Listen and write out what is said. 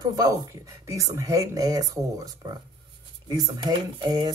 Provoke you. These some hating ass whores, bro. These some hating ass.